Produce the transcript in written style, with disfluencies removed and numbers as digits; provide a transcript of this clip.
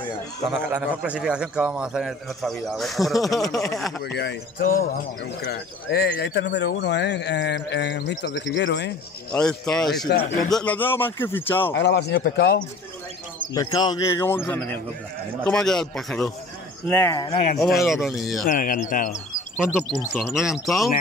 La mejor clasificación que vamos a hacer en nuestra vida. Esto, vamos. Es un crack. Y ahí está el número 1, en mixtos de Jilguero, ¿eh? Ahí está, sí. Lo tengo más que fichado. ¿Ha grabado el señor Pescado? Pescado, ¿qué? ¿Cómo ha quedado el pájaro? Nah, no ha cantado. Vamos a ver la planilla. No ha cantado. ¿Cuántos puntos? ¿No ha cantado?